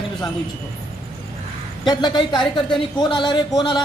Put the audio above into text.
मी सांगू इच्छितो. त्यातल्या काही कार्यकर्त्यांनी कोण आला रे, कोण आला?